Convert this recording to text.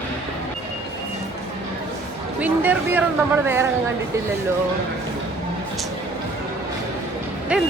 Winter beer നമ്മൾ വേറെ കണ്ടിട്ടില്ലല്ലോ.